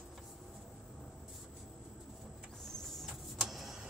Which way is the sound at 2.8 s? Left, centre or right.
Centre.